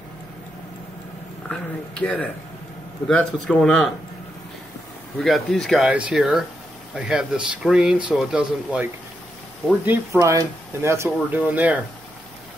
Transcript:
I don't get it. But that's what's going on. We got these guys here. I have this screen so it doesn't like, we're deep frying, and that's what we're doing there.